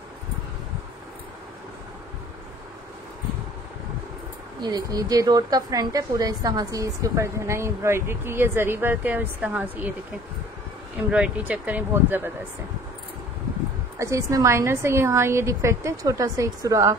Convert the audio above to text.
ये देखिए ये रोड का फ्रंट है पूरा, इस तरह से इसके ऊपर जो है ना एम्ब्रॉयडरी की है, जरी वर्क है और इस तरह से ये देखें एम्ब्रॉयडरी चेक करें, बहुत ज़बरदस्त है। अच्छा, इसमें माइनर से यहाँ ये डिफेक्ट है, छोटा सा एक सुराख।